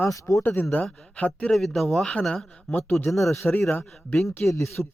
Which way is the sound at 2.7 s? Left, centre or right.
Left.